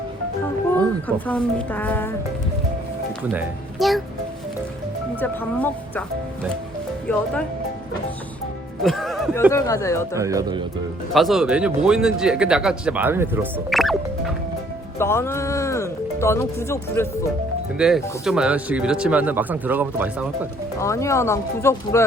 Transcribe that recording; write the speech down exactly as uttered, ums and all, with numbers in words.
하고 어우, 이뻐. 감사합니다. 이쁘네. 이제 밥 먹자. 네. 여덟? 여덟 가자, 여덟. 아, 여덟 여덟. 가서 메뉴 뭐 있는지. 근데 아까 진짜 마음에 들었어. 나는 나는 그저 그랬어. 근데 걱정 마요. 지금 이렇지만은 막상 들어가면 또 많이 싸울 거야. 아니야, 난 그저 그래.